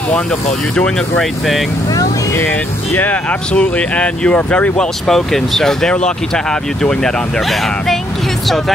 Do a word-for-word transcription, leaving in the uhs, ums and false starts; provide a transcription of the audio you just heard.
Wonderful. You're doing a great thing. Really? And, yeah, absolutely. And you are very well spoken, so they're lucky to have you doing that on their behalf. Thank you so, So.